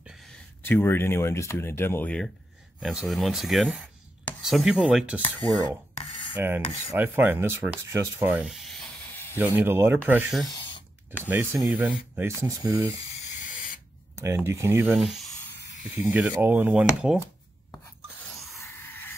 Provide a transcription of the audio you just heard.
too worried anyway. I'm just doing a demo here. And so then once again, some people like to swirl, and I find this works just fine. You don't need a lot of pressure, just nice and even, nice and smooth. And you can even, if you can get it all in one pull,